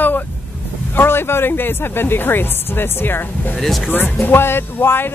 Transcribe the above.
Early voting days have been decreased this year. That is correct. Why?